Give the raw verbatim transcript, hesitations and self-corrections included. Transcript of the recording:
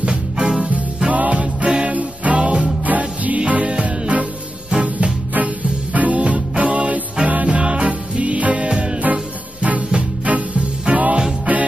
'Cause them out of jail. Rude boys cannot fail. 'Cause them